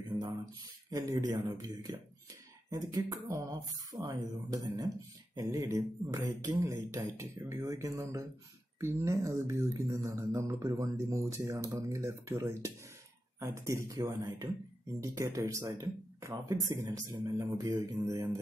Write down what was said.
എന്താണ്? LED ആണ് ഉപയോഗിക്കുക. ഇത് quick on of ആയതുകൊണ്ട് തന്നെ LED breaking ലൈറ്റായിട്ട് ഉപയോഗിക്കുന്നുണ്ട്. പിന്നെ അത് ഉപയോഗിക്കുന്നതാണ് നമ്മളിപ്പോൾ ഒരു വണ്ടി മൂവ് ചെയ്യുകയാണെന്നുണ്ടെങ്കിൽ ലെഫ്റ്റ് റൈറ്റ് ആയിട്ട് തിരിക്കുവാനായിട്ടും ഇൻഡിക്കേറ്റേഴ്സായിട്ടും ട്രാഫിക് സിഗ്നൽസിലും എല്ലാം ഉപയോഗിക്കുന്നത്. എന്ത്?